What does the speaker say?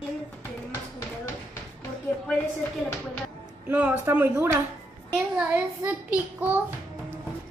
Tiene que tener más cuidado porque puede ser que le pueda... No, está muy dura. Mira ese pico.